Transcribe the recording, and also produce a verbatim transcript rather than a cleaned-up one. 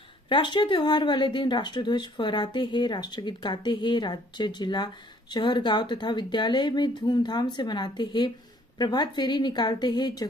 राष्ट्रीय त्योहार वाले दिन राष्ट्रध्वज फहराते हैं, राष्ट्रगीत गाते हैं, राज्य, जिला, शहर, गांव तथा विद्यालय में धूमधाम से मनाते हैं, प्रभात फेरी निकालते हैं।